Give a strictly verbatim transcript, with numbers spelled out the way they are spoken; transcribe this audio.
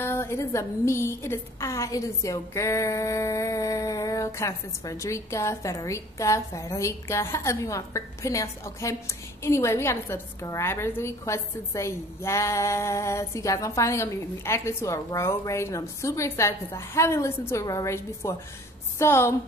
It is a me, it is I, it is your girl, Constance Frederica, Federica, Federica, however you want to pronounce it, okay? Anyway, we got a subscribers request to say yes. You guys, I'm finally gonna be reacting to a road rage, and I'm super excited because I haven't listened to a road rage before. So,